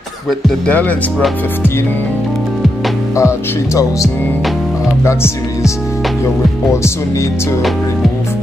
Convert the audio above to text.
With the Dell Inspiron 15 3000, that series, you would also need to remove